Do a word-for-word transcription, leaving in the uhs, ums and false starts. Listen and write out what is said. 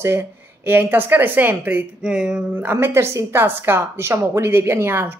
E a intascare sempre, ehm, a mettersi in tasca, diciamo, quelli dei piani alti.